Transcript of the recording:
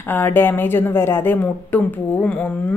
Damage ഒന്നും വരാതെ മുട്ടും പൂവും ഒന്നും.